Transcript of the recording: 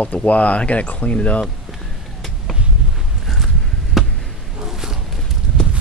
Off the wire. I gotta clean it up.